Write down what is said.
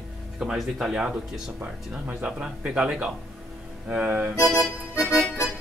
Fica mais detalhado aqui essa parte, né? Mas dá pra pegar legal.